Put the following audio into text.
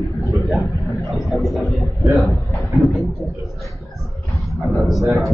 Yeah. Yeah.